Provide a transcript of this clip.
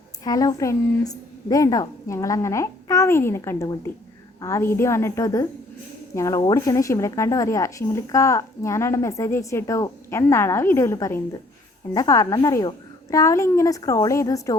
Hello friends, ഇത് കണ്ടോ, ഞങ്ങളങ്ങനെ കാവേരീനെ കണ്ടുമുട്ടി. ആ വീഡിയോ ആണ് കേട്ടോ ഇത്. ഞങ്ങൾ ഓടിച്ചെന്ന് ഷിമിലക്കാണ്ട് പറയുക, ഷിമിലിക്ക ഞാനാണ് മെസ്സേജ് അയച്ചിട്ടോ എന്നാണ് ആ വീഡിയോയിൽ പറയുന്നത്. എന്താ കാരണം എന്നറിയോ? രാവിലെ ഇങ്ങനെ സ്ക്രോൾ ചെയ്ത്.